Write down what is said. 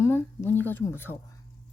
무늬가 좀 무서워.